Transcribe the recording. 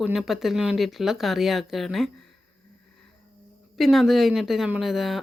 കുഞ്ഞപ്പത്തിന് വേണ്ടിയിട്ടുള്ള കറിയാക്കുകയാണ്. പിന്നെ അത് കഴിഞ്ഞിട്ട് നമ്മളിതാ.